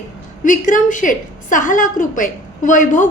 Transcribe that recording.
विक्रम शेठ 6 लाख रुपये, वैभव.